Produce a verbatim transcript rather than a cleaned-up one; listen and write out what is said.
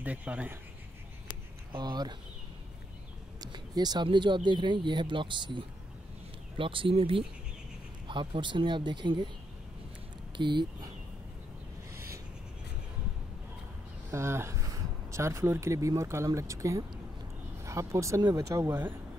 देख पा रहे हैं। और ये सामने जो आप देख रहे हैं ये है ब्लॉक सी। ब्लॉक सी में भी हाफ पोर्शन में आप देखेंगे कि आ, चार फ्लोर के लिए बीम और कॉलम लग चुके हैं। हाफ पोर्शन में बचा हुआ है।